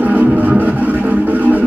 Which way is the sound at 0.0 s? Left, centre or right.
Right.